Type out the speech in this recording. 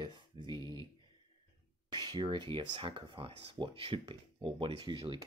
The purity of sacrifice, what should be, or what is usually